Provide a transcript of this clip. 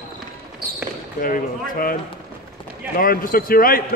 There we go. Turn. Lauren, just look to your right.